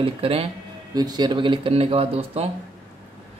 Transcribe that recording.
Click करें। Quick share पर click करने के बाद दोस्तों।